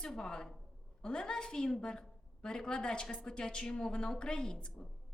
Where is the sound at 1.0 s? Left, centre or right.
Centre.